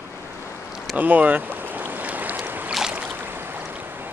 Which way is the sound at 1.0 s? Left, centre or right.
Right.